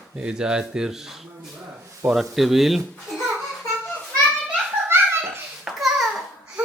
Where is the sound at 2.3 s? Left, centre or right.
Centre.